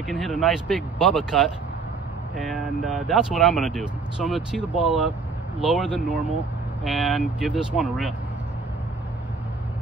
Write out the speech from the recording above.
Can hit a nice big Bubba cut, and that's what I'm gonna do. So I'm gonna tee the ball up lower than normal and give this one a rip.